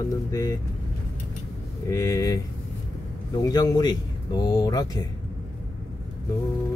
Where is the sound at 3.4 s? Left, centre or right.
Centre.